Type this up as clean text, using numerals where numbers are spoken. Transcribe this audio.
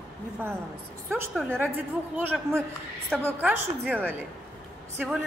Не балуйся. Все, что ли? Ради двух ложек мы с тобой кашу делали? Всего лишь.